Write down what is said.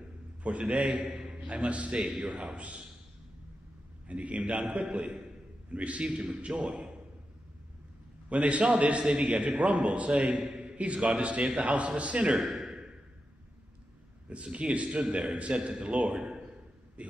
for today I must stay at your house." And he came down quickly and received him with joy. When they saw this, they began to grumble, saying, "He's gone to stay at the house of a sinner." But Zacchaeus stood there and said to the Lord,